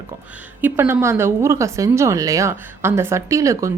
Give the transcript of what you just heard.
இருக்கும். இப்போ நம்ம அந்த ஊறுகாய் செஞ்சோம் இல்லையா, அந்த சட்டியில் கொஞ்சம்.